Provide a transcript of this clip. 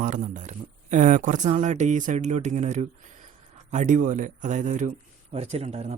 മാറുന്നുണ്ടായിരുന്നു. കുറച്ച് നാളായിട്ട് ഈ സൈഡിലോട്ട് ഇങ്ങനെ ഒരു അടി പോലെ, അതായത് ഒരു ഉരച്ചിലുണ്ടായിരുന്നു.